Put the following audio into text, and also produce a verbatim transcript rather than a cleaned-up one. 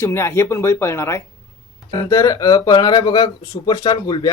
चिमण्या हे पण बैल पळणार आहे. नंतर अ, पळणार आहे बघा सुपरस्टार गुलब्या.